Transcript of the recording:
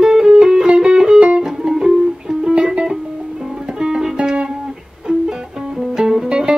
(no speech)